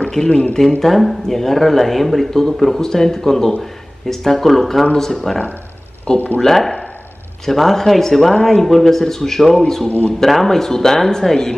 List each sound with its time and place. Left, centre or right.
0.1 s speech: centre
0.7 s speech: centre
6.1 s speech: left
6.4 s speech: centre